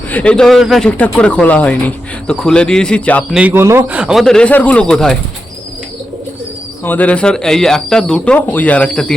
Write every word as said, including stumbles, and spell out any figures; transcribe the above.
এই দরজাটা ঠিকঠাক করে খোলা হয়নি, তো খুলে দিয়েছি, চাপ নেই কোনো। আমাদের রেসারগুলো কোথায়? আমাদের রেসার এই একটা, দুটো, ওই আর একটা, তিন।